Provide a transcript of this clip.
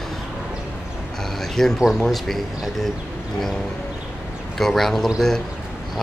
Here in Port Moresby, I did, go around a little bit.